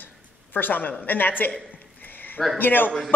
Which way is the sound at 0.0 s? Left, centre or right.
Left.